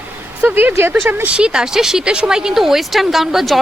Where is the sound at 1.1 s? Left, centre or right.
Right.